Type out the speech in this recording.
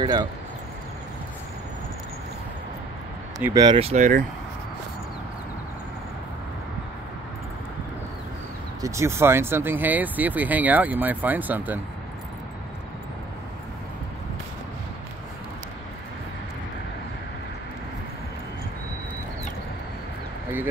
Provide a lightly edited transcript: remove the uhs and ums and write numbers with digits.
It out. You better, Slater. Did you find something, Hayes? See if we hang out, you might find something. Are you